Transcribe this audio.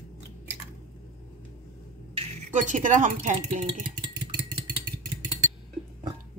इसको अच्छी तरह हम फेंट लेंगे।